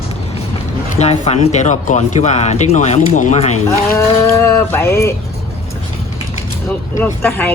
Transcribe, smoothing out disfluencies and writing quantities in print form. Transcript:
ยายฝันแต่รอบก่อนที่ว่าเด็กน้อยเอามะม่วงมาให้ เออ ไป ลูกก็ให้